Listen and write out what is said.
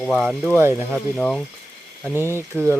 หวานด้วยนะครับ พี่น้อง อันนี้คือ